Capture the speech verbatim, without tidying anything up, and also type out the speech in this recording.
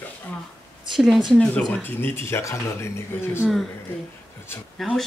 啊，七连星的就是我底你底下看到的那个，就是。对。然后。